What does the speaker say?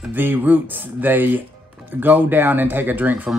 The roots, they go down and take a drink from